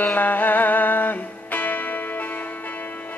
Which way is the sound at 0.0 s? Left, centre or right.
Left.